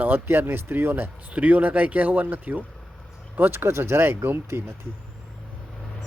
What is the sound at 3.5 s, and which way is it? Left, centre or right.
Speech, right.